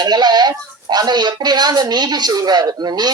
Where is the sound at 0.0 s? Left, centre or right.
Right.